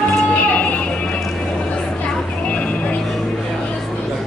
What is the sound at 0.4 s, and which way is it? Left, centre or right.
Music, left.